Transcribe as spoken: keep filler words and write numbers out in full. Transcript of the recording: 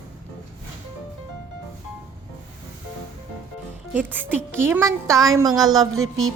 It's tikiman time, mga lovely people.